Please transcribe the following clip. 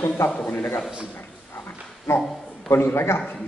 Contatto con i ragazzi di Sarzana, no, con i ragazzi di